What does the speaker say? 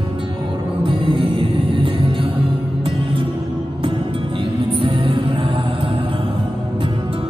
O rompehielos y me encerraron.